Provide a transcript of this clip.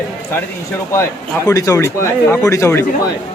350 रुपये. आकुर्डी चवळी, आकुर्डी चवळी. रुपये.